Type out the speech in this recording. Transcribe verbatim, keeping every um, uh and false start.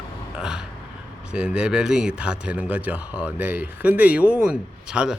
아, 이제 leveling이 다 되는 거죠. 어, 네. 근데 이거는 자,